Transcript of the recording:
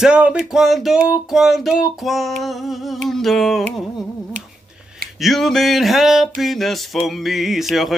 Tell me quando, quando, quando you mean happiness for me. Sayaw.